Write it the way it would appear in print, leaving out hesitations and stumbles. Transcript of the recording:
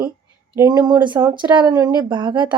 2-3 సంవత్సరాల నుండి బాగా.